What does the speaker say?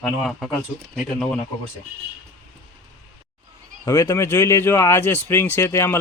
આનો આ હકાલશું, નહીંતર નવો નાખવો પડશે. હવે તમે જોઈ લેજો, આ જે સ્પ્રિંગ છે તે આમાં.